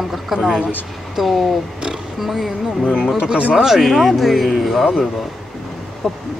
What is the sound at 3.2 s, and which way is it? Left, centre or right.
Speech, right.